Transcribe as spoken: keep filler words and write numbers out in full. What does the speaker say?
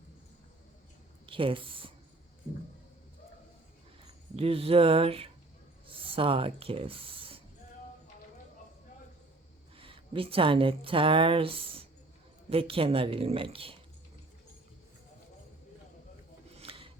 Kes. Düz ör, sağ kes. Bir tane ters ve kenar ilmek.